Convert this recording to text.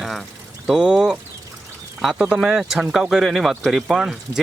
તો આ તો તમે છંટકાવ કર્યો એની વાત કરી, પણ જે